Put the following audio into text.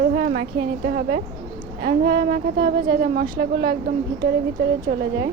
ভালোভাবে মাখিয়ে নিতে হবে। এমনভাবে মাখাতে হবে যাতে মশলাগুলো একদম ভিতরে ভিতরে চলে যায়।